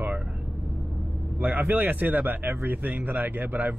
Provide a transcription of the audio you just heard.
Car. Like, I feel like I say that about everything that I get, but I